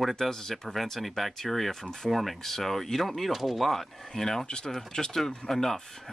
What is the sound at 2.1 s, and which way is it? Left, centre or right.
Speech, centre.